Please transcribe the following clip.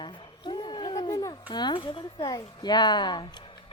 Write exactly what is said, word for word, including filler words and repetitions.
Look at Nana. Huh? Dragonfly. Yeah.